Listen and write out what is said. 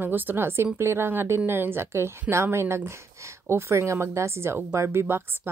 Gusto na simple ra nga dinner unsa kay naa may nag offer nga magdasi ja og Barbie box.